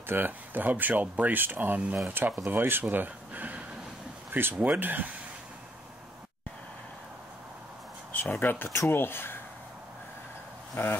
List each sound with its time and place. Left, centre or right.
0.0 s speech: right
8.2 s speech: left
10.8 s speech: left